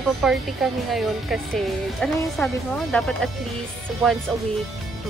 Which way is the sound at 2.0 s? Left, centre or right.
Centre.